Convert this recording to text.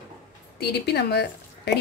திருப்பி நம்ம ரெடி.